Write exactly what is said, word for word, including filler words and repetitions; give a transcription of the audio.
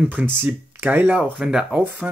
Im Prinzip geiler, auch wenn der Aufwand